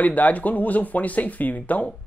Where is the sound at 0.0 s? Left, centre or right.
Left.